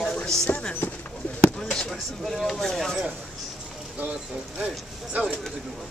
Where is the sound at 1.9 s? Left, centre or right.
Centre.